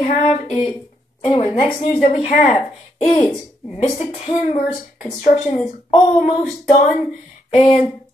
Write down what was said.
Have it. Anyway, the next news that we have is Mystic Timbers construction is almost done, and